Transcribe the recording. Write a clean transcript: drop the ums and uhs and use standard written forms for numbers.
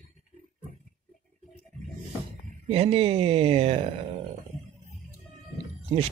يعني.